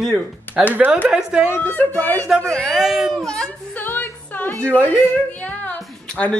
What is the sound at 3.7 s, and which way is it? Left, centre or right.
Music, left.